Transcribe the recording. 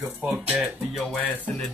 Fuck that, leave your ass in the